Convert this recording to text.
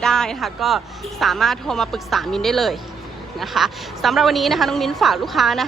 ได้นะคะก็สามารถโทรมาปรึกษามินได้เลย นะคะสำหรับวันนี้นะคะน้องมิ้นฝากลูกค้านะคะ